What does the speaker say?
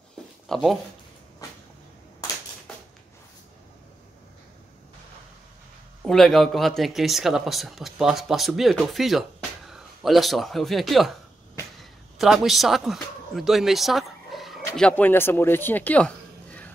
Tá bom? O legal é que eu já tenho aqui a escada pra subir, que eu fiz, ó. Olha só, eu vim aqui, ó. Trago os sacos, os dois meios sacos. Já põe nessa muretinha aqui, ó.